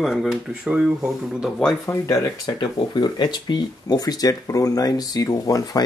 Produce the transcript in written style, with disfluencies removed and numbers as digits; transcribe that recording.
I'm going to show you how to do the Wi-Fi direct setup of your HP OfficeJet Pro 9015.